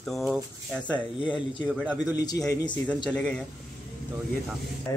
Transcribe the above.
तो ऐसा है, ये है लीची का पेड़। अभी तो लीची है नहीं, सीज़न चले गए हैं। तो ये था।